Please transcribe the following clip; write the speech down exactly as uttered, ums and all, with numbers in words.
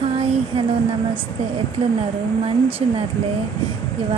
Hi, hello, నమస్తే. ఎట్లున్నారు? మంచిగున్నారులే. ఇవాళ.